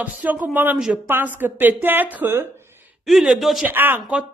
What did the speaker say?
Options que moi-même je pense que peut-être Yul Edochie a encore.